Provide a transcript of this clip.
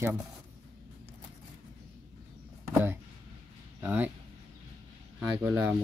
Đây. Đấy. Hai con là.